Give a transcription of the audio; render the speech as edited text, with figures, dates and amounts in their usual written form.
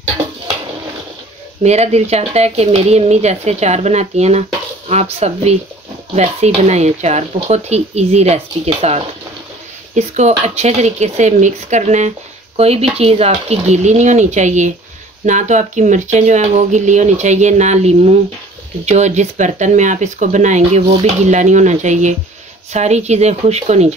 मेरा दिल चाहता है कि मेरी अम्मी जैसे अचार बनाती हैं ना, आप सब भी वैसे ही बनाएं अचार, बहुत ही इजी रेसिपी के साथ। इसको अच्छे तरीके से मिक्स करना है। कोई भी चीज़ आपकी गीली नहीं होनी चाहिए, ना तो आपकी मिर्चें जो हैं वो गीली होनी चाहिए, ना लीमू जो जिस बर्तन में आप इसको बनाएंगे वो भी गीला नहीं होना चाहिए। सारी चीज़ें खुश्क होनी।